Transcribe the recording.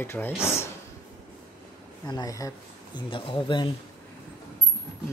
Rice, and I have in the oven.